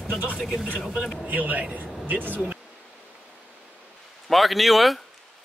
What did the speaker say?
Dat dacht ik in het begin ook wel heel weinig. Dit is hoe... Mark, een nieuwe?